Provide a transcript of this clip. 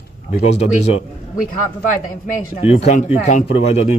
Because that is a... We can't provide that information. You can't provide that.